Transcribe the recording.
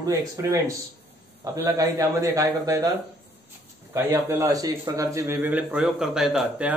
Do experiments. आपल्याला काही त्यामध्ये काय करता येतात, काही आपल्याला असे एक प्रकारचे वेगवेगळे प्रयोग करता येतात. त्या.